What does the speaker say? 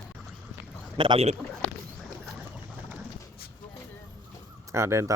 ไม่จับตาดีเลย เดินต่อ